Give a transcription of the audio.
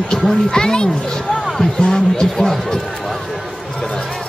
20 pounds before we deflect. Watch it. It's gonna.